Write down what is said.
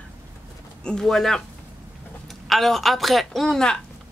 Voilà. Alors après, on a